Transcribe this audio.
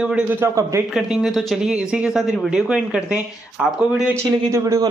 Video के through आपको update कर देंगे। तो चलिए इसी के साथ वीडियो को एंड करते हैं। आपको वीडियो अच्छी लगी तो वीडियो को।